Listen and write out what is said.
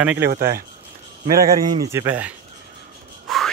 जाने के लिए होता है। मेरा घर यहीं नीचे पे है।